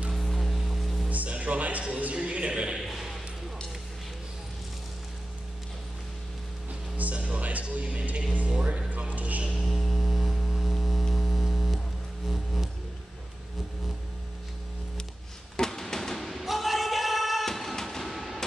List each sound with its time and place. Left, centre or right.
0.1 s a sound: centre
1.0 s music: right
2.1 s a man's voice: right
2.9 s ping: centre
7.0 s music: right
7.7 s speech: right
8.6 s a sound: right
9.1 s music: right
9.6 s mains hum: centre
15.5 s music: centre
16.2 s music: centre
17.5 s a sound: centre